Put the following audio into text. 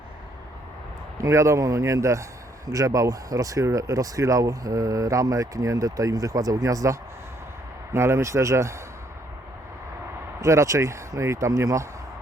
No wiadomo, no nie będę grzebał, rozchylał ramek, nie będę tutaj im wychładzał gniazda. No ale myślę, że raczej no jej tam nie ma.